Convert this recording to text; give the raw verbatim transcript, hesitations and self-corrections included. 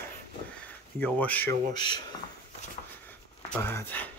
Yavaş yavaş. بعد.